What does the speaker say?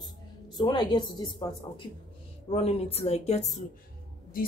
So when I get to this part, I'll keep running it till I get to this.